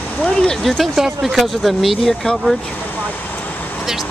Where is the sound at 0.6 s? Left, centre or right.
Centre.